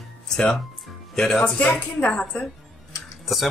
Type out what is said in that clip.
Tja. Ja, der hat sich Ob der Kinder hatte? Das wäre